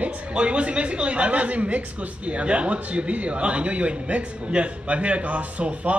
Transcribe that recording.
Mexico. Oh, you was in Mexico? I was in Mexico City and I watched your video and I knew you were in Mexico. Yes. But I feel like, oh, so far.